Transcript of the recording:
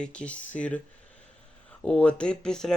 Якийсь сир. От, і після.